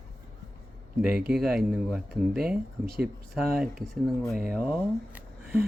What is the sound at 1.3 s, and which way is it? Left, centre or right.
Speech, centre.